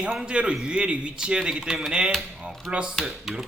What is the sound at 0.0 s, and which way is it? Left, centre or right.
A man's voice, centre.